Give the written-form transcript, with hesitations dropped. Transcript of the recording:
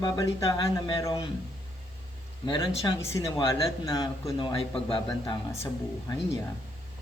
Babalitaan na meron siyang isiniwalat na kuno ay pagbabanta nga sa buhay niya.